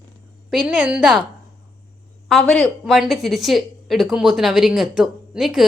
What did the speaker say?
പിന്നെ എന്താ, അവർ വണ്ടി തിരിച്ച് എടുക്കുമ്പോത്തിന് അവരിങ്ങെത്തും. നീ.